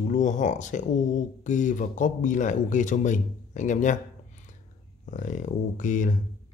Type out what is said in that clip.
Lô họ sẽ ok và copy lại ok cho mình anh em nhé. Đấy, ok này.